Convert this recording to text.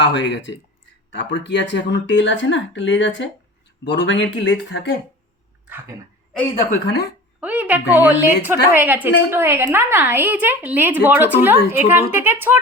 হয়ে গেছে। তারপর কি আছে? এখনো টেল আছে না, একটা লেজ আছে। বড় ব্যাঙের কি লেজ থাকে? থাকে না। এই দেখো এখানে ওই দেখো ব্যাঙের লেজটা লেজ ছোট হয়ে গেছে, ছোট হয়ে গেছে। না না, এই যে লেজ বড় লেজ ছোট ছিল, হতে, ছোট হতে। এখান থেকে ছোট।